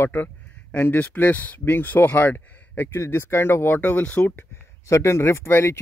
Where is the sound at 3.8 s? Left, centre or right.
Left.